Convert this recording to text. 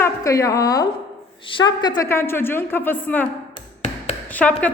Şapkayı al. Şapka takan çocuğun kafasına. Şapka.